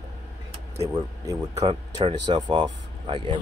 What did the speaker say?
It would turn itself off like every.